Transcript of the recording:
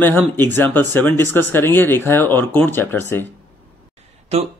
में हम example 7 discuss करेंगे रेखाएं और कोण चैप्टर से। तो।